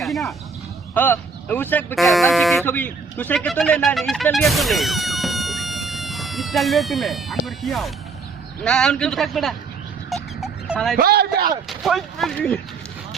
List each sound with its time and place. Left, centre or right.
0.0 s a man's voice: centre
10.4 s fowl: centre
10.9 s a man's voice: right
11.7 s a man's voice: centre